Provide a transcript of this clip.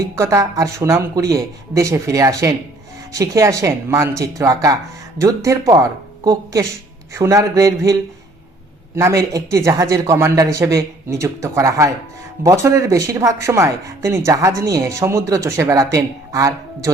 অভিজ্ঞতা আর সুনাম কুড়িয়ে দেশে ফিরে আসেন। শিখে আসেন মানচিত্র আঁকা। যুদ্ধের পর কুককে সোনার গ্রেনভিল নামের একটি জাহাজের কমান্ডার হিসেবে নিযুক্ত করা হয়। বছরের বেশিরভাগ সময় তিনি জাহাজ নিয়ে সমুদ্র চষে বেড়াতেন আর।